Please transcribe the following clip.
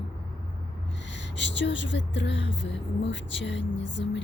Що ж ви, трави, в мовчанні землі?